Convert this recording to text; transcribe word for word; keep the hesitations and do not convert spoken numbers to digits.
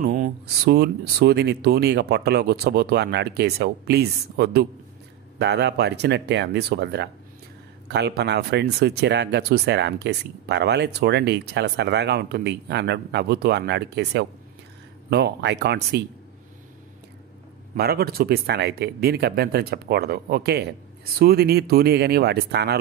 సూ సూదిని తూనీగ పొట్టలో గుచ్చబోతూ అన్నాడు కేశవ్. ప్లీజ్ వద్దు, దాదాపు అరిచినట్టే అంది సుభద్ర. కల్పన ఫ్రెండ్స్ చిరాగ్గా చూశారు ఆమెకేసి. పర్వాలేదు చూడండి, చాలా సరదాగా ఉంటుంది అన్నాడు నవ్వుతూ అన్నాడు Keshav. No, I can't see. మరొకటి చూపిస్తానైతే, దీనికి అభ్యంతరం చెప్పకూడదు. ఓకే. సూదిని తూనీగని వాటి స్థానాలు.